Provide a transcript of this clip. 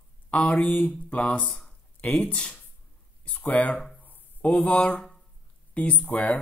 Re plus H square over T square.